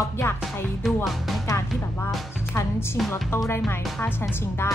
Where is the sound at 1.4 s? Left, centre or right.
Left.